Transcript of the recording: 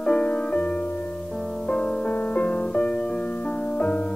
(no speech)